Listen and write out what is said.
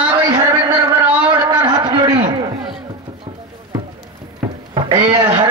بھئی ہروندر براڑ، کر ہتھ جوڑی۔ ایہہ۔